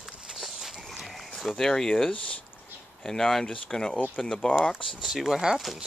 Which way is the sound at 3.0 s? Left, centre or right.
Centre.